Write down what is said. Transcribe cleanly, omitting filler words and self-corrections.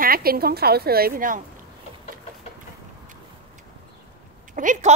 หากินของเขาเสยพี่น้อง วิทย์ของ